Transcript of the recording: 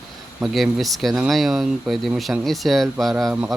Mag-invest ka na ngayon, pwede mo siyang i-sell para maka